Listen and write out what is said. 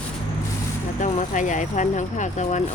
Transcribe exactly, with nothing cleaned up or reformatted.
เราต้องมาขยายพันธุ์ทางภาคตะวัน